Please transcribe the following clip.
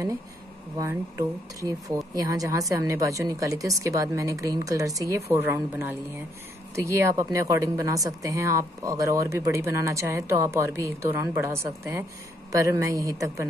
मैंने 1 2 3 4 यहाँ जहाँ से हमने बाजू निकाली थी उसके बाद मैंने ग्रीन कलर से ये 4 राउंड बना लिए हैं। तो ये आप अपने अकॉर्डिंग बना सकते हैं। आप अगर और भी बड़ी बनाना चाहें तो आप और भी 1-2 राउंड बढ़ा सकते हैं, पर मैं यहीं तक बना।